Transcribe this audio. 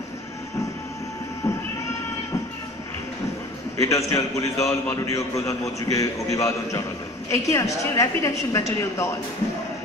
Industrial police দল মাননীয় প্রধানমন্ত্রীকে অভিবাদন জানালো। এগিয়ে আসছে rapid action battalion দল।